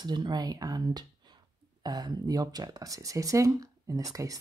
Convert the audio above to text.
Incident ray and the object that it's hitting, in this case.